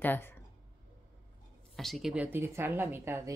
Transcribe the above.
Así que voy a utilizar la mitad de